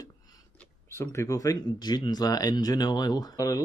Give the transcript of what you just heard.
Some people think gin's like engine oil.